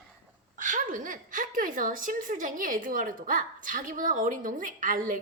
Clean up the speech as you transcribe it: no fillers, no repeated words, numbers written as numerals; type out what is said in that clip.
하루는 학교에서 심술쟁이 에드와르도가 자기보다 어린 동생 알렉을